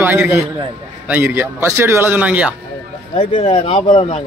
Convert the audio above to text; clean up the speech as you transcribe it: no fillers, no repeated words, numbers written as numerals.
வாங்கியிருக்கீங்க. ஃபர்ஸ்ட் எப்படி விலை சொன்னாங்கய்யா? நைட்டு 40 ரூபா.